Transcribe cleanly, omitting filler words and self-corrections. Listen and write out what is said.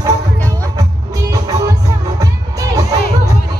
देखो साजन के।